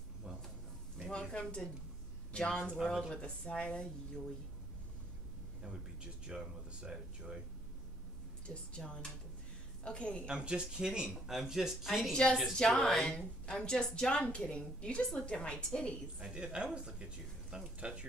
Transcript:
Well, maybe. Welcome to John's World with a side of yoy. That would be just John with a side of joy. Just John with a... Okay. I'm just kidding. I'm just kidding. I'm just John. Joy. I'm just John kidding. You just looked at my titties. I did. I always look at you. I don't touch your.